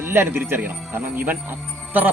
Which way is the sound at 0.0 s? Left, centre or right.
Right.